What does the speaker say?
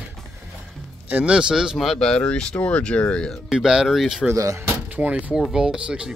And this is my battery storage area. Two batteries for the 24 volt, 60.